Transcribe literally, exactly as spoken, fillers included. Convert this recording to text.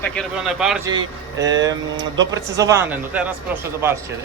Takie robione bardziej ym, doprecyzowane. No teraz proszę zobaczcie.